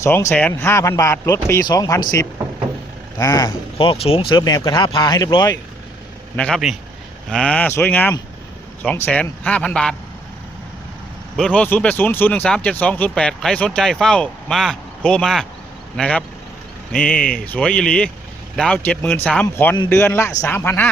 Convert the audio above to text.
205,000 บาท รถปี 2010คอกสูงเสริมแหนบกระทะพาให้เรียบร้อยนะครับนี่สวยงาม 205,000 บาท เบอร์โทร 0 8 0 0 1 3 7 2 0 8 ใครสนใจเฝ้ามาโทรมานะครับ นี่สวยอีหลี ดาว 73,000ผ่อนเดือนละ 3,500